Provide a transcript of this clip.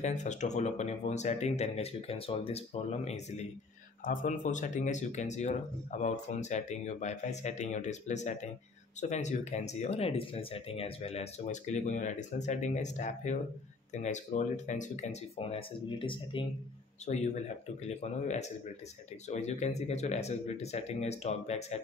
Then first of all, open your phone setting, then guys you can solve this problem easily. After on phone setting guys, you can see your about phone setting, your Wi-Fi setting, your display setting. So friends, you can see your additional setting as well as. So guys, click on your additional setting guys, tap here, then guys scroll it. Friends, you can see phone accessibility setting. So you will have to click on your accessibility setting. So as you can see guys, your accessibility setting is talkback setting.